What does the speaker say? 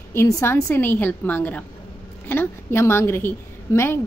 इंसान से नहीं हेल्प मांग रहा, है ना, या मांग रही। मैं।